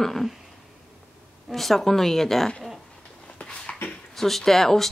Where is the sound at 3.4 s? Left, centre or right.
Left.